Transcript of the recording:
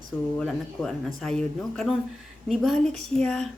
So wala na ko ang nasayod, no. Karon nibalik siya.